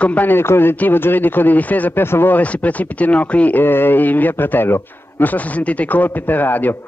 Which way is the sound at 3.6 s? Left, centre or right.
Left.